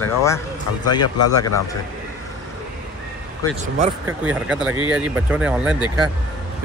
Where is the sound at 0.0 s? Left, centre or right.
Centre.